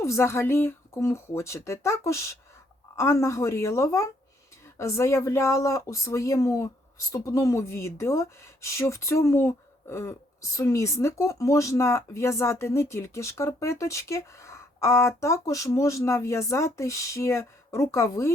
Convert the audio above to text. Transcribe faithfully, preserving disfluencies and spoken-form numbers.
Взагалі, кому хочете. Також Анна Горєлова заявляла у своєму вступному відео, що в цьому суміснику можна в'язати не тільки шкарпеточки, а також можна в'язати ще рукави.